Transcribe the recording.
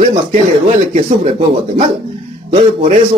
Problemas, qué le duele, qué sufre el pueblo de Guatemala. Entonces, por eso.